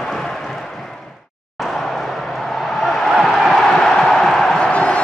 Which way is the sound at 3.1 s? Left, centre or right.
Centre.